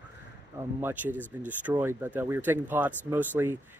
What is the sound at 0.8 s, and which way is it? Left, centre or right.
Speech, centre.